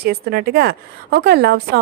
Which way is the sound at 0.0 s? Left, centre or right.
Right.